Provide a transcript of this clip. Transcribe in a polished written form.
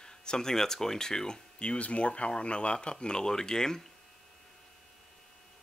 Something that's going to use more power on my laptop. I'm going to load a game.